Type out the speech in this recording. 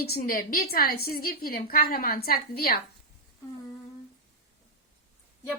İçinde bir tane çizgi film kahraman taklidi yap.